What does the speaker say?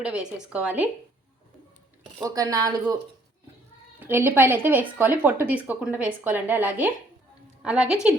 కూడా వేసేసుకోవాలి. ఒక 4 ఎల్లిపాయలు అయితే వేసుకోవాలి, పొట్టు తీసుకోకుండా వేసుకోవాలండి. అలాగే.